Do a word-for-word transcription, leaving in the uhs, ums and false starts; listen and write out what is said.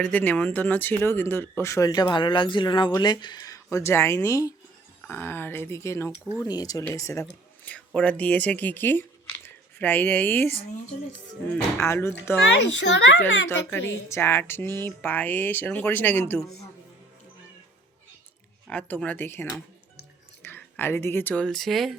বাড়িতে নেমন্তন্ন ছিল, কিন্তু ওর শরীরটা ভালো লাগছিল না বলে ও যায়নি। আর এদিকে নকু নিয়ে চলে এসেছে। দেখো ওরা দিয়েছে কি কি, ফ্রাইড রাইস, আলুর দম, ফুলকপি আলুর তরকারি, চাটনি, পায়েস। এরকম করিস না কিন্তু। আর তোমরা দেখে নাও। আর এদিকে চলছে।